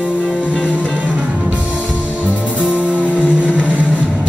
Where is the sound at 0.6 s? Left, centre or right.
Left.